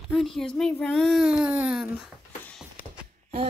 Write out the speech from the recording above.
And here's my room.